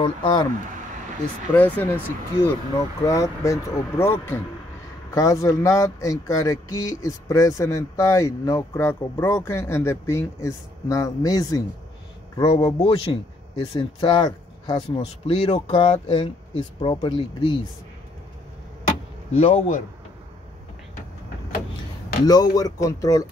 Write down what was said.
Arm is present and secure, no crack, bent or broken. Castle nut and carry key is present and tight, no crack or broken, and the pin is not missing. Rubber bushing is intact, has no split or cut, and is properly greased. Lower control